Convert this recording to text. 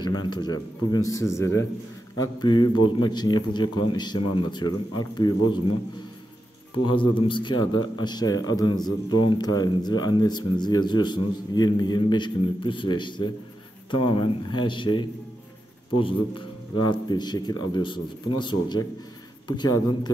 Ercüment Hoca. Bugün sizlere akbüyüyü bozmak için yapılacak olan işlemi anlatıyorum. Akbüyü bozumu, bu hazırladığımız kağıda aşağıya adınızı, doğum tarihinizi ve anne isminizi yazıyorsunuz. 20-25 günlük bir süreçte tamamen her şey bozulup rahat bir şekil alıyorsunuz. Bu nasıl olacak? Bu kağıdın